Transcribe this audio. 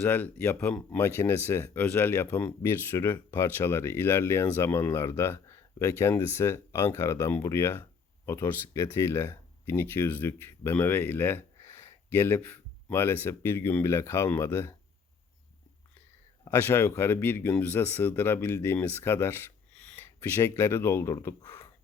Özel yapım makinesi, özel yapım bir sürü parçaları ilerleyen zamanlarda ve kendisi Ankara'dan buraya motosikletiyle 1200'lük BMW ile gelip maalesef bir gün bile kalmadı. Aşağı yukarı bir gündüze sığdırabildiğimiz kadar fişekleri doldurduk.